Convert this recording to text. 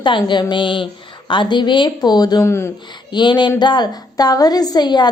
தங்கமே, அதுவே போதும். ஏனென்றால் தவறு செய்யாத.